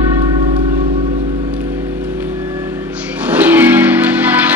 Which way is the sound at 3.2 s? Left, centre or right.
Centre.